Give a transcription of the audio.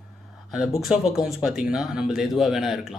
அந்த books of accounts பார்த்தீங்கன்னா நம்மளது எதுவாக வேணால் இருக்கலாம்.